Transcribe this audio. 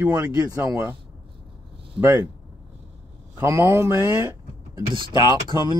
You want to get somewhere. Baby, come on, man. Just stop coming.